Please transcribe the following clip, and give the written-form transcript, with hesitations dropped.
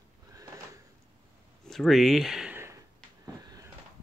3.